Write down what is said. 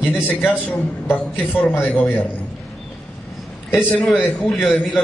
Y en ese caso, ¿bajo qué forma de gobierno? Ese 9 de julio de